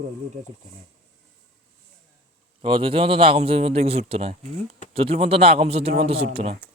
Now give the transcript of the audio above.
এটা ছুটতো না। ও, যতদিন পর্যন্ত না কমছে, ততদিন পর্যন্ত এগু ছুটতো না। যতদিন পর্যন্ত না কমছে, ততদিন পর্যন্ত ছুটতো না।